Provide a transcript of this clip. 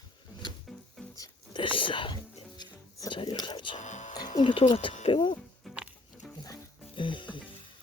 됐어. 자, 이거 살짝. 이거 돌 같은 거 빼고. 응.